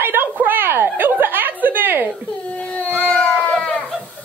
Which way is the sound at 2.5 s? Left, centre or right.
Left.